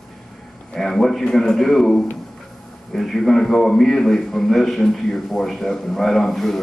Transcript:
And what you're going to do is you're going to go immediately from this into your four-step and right on through the